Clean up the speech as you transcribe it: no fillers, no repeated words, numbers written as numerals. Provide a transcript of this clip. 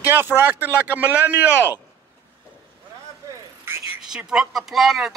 Get for acting like a millennial. What happened? She broke the planter.